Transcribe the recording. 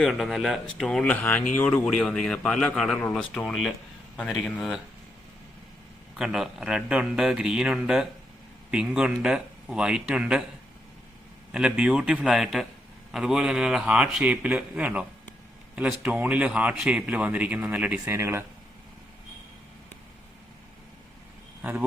കണ്ടോ, നല്ല സ്റ്റോണിൽ ഹാങ്ങിങ്ങോട് കൂടിയാണ് വന്നിരിക്കുന്നത്. പല കളറിലുള്ള സ്റ്റോണിൽ വന്നിരിക്കുന്നത് കണ്ടോ. റെഡ് ഉണ്ട്, ഗ്രീൻ ഉണ്ട്, പിങ്ക് ഉണ്ട്, വൈറ്റ് ഉണ്ട്. നല്ല ബ്യൂട്ടിഫുൾ ആയിട്ട്. അതുപോലെ തന്നെ നല്ല ഹാർട്ട് ഷേപ്പിൽ ഇത് കണ്ടോ, നല്ല സ്റ്റോണിൽ ഹാർട്ട് ഷേപ്പിൽ വന്നിരിക്കുന്ന നല്ല ഡിസൈനുകൾ. അതുപോലെ.